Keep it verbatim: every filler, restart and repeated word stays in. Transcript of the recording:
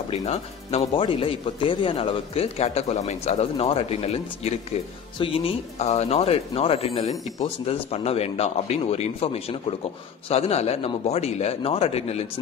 அப்படின்னா நம்ம பாடியில இப்போ தேவையான அளவுக்கு கேட்டகோலமைன்ஸ், அதாவது நார் அட்ரினலின்ஸ் இருக்கு. ஸோ இனி நார் நார் அட்ரினலின் இப்போ சிந்தசிஸ் பண்ண வேண்டாம் அப்படின்னு ஒரு இன்ஃபர்மேஷனை கொடுக்கும். ஸோ அதனால நம்ம பாடியில நார் அட்ரினலின்.